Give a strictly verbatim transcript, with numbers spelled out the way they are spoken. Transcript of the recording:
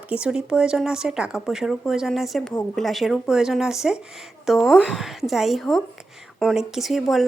কিছুরই প্রয়োজন আছে, টাকা পয়সারও প্রয়োজন আছে, ভোগ বিলাসেরও প্রয়োজন আছে। তো যাই হোক, অনেক কিছুই বললাম।